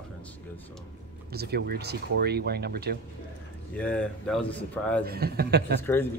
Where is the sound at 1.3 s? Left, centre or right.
Right.